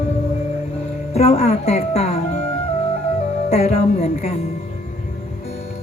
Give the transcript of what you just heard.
เราอาจแตกต่าง แต่เราเหมือนกัน